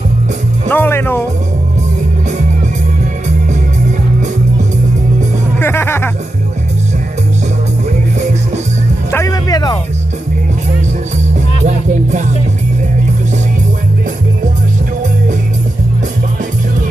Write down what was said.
No Leno. Tapi piye to? Walking.